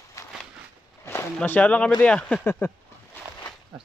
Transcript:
Masyado lang kami diya.